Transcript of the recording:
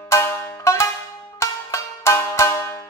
(no speech)